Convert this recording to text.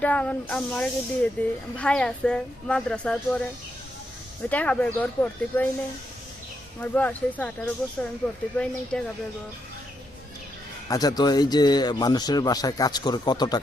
আমার আম্মারকে দিয়ে দিই, ভাই আছে মাদ্রাসায় পড়ে, ওই টাকা বেগর পড়তে পাই নাই। আমার বয়স হয়েছে 18 বছর, আমি পড়তে পাই নাই টাকা বেগর। আচ্ছা, তো এই যে মানুষের বাসায় কাজ করে কত টাকা?